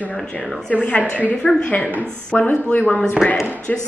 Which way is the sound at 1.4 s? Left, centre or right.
Centre.